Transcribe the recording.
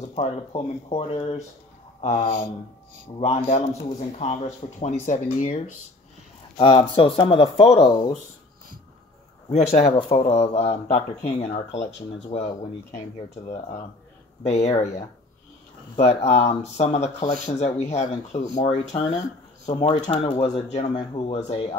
A part of the Pullman Porters. Ron Dellums, who was in Congress for 27 years. So some of the photos, we actually have a photo of Dr. King in our collection as well when he came here to the Bay Area. But some of the collections that we have include Maury Turner. So Maury Turner was a gentleman who was a